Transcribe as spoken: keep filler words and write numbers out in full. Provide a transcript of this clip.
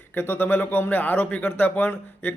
કે તો તમે લોકો અમને આરોપી કરતાં પણ એક.